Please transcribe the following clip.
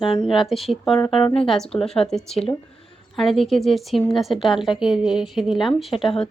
কারণ রাতে শীত পড়ার কারণে গাছগুলো সতেজ ছিল। আর এদিকে যে সিম গাছের ডালটাকে রেখে দিলাম সেটা।